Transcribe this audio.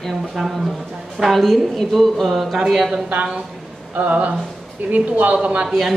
Yang pertama Pralin itu karya tentang ritual kematian.